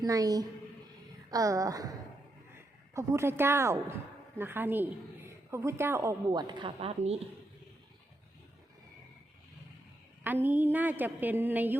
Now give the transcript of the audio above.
ใน พระพุทธเจ้า นะคะนี่ พระพุทธเจ้าออกบวชค่ะภาพนี้ อันนี้น่าจะเป็นในยุ